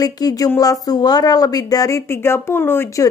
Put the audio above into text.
Memiliki jumlah suara lebih dari 30 juta.